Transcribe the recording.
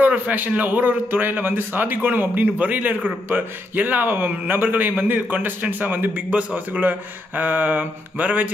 ஒரு ஃபேஷனில் ஒரு ஒரு துறையில் வந்து சாதிக்கணும் அப்படின்னு வரியில் இருக்கிற எல்லா நபர்களையும் வந்து கண்டஸ்டன்ஸாக வந்து பிக் பாஸ் ஹவுஸுக்குள்ளே வர வச்சு.